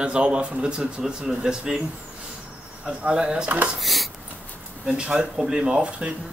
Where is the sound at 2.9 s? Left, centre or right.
Centre.